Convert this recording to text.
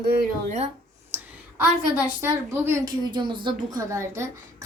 Böyle oluyor. Arkadaşlar, bugünkü videomuz da bu kadardı.